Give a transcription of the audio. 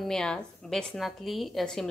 मी आज बेसनातली शिमला.